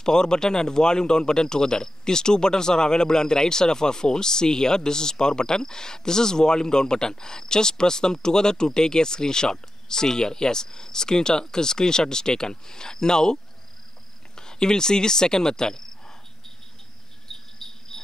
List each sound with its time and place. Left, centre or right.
0.0 s speech: left
17.3 s cricket: centre